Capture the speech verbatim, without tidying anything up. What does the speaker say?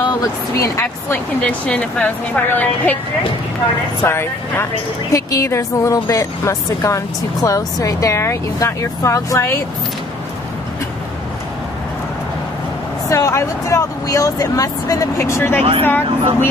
Looks to be in excellent condition. If I was gonna be really picky, sorry, not picky, there's a little bit, must have gone too close right there. You've got your fog lights. So I looked at all the wheels. It must have been the picture that you saw, because the wheels